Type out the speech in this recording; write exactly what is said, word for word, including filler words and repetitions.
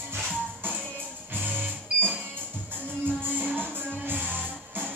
Under my umbrella.